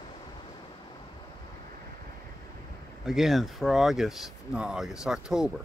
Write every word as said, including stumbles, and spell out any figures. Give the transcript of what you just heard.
Again, for August, not August, October.